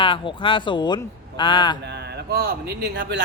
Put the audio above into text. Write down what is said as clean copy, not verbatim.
650 R แล้วก็นิดนึงครับเวลา